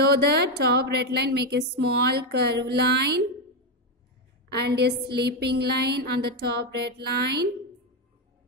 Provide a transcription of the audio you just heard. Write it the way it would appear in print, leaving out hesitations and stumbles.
Below the top red line, make a small curve line and a sleeping line on the top red line.